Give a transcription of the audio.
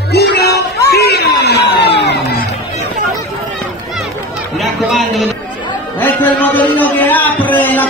1, via! Mi raccomando, ecco il motorino che apre la